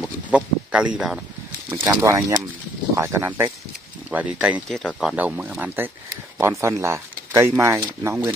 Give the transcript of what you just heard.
Một vốc kali vào, mình cam đoan anh em khỏi cần ăn Tết, bởi vì cây nó chết rồi còn đâu mới ăn Tết. Bón phân là cây mai nó nguyên.